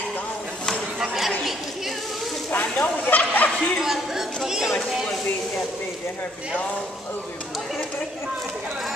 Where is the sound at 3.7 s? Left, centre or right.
Centre.